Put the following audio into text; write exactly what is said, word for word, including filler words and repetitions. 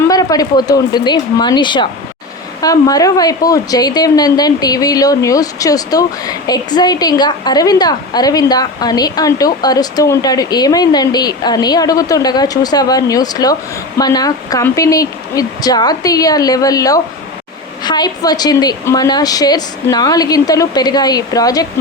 సంబరపడిపోతూ ఉంటుంది మనీష. మరోవైపు జయదేవ్ నందన్ టీవీలో న్యూస్ చూస్తూ ఎగ్జైటింగ్గా అరవింద అరవింద అని అంటూ అరుస్తూ ఉంటాడు. ఏమైందండి అని అడుగుతుండగా, చూసావా న్యూస్లో మన కంపెనీ జాతీయ లెవెల్లో హైప్ వచ్చింది, మన షేర్స్ నాలుగింతలు పెరిగాయి, ప్రాజెక్ట్.